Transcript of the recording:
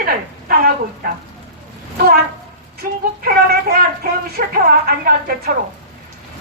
을 당하고 있다. 또한 중국 폐렴에 대한 대응 실패와 안일한 대처로.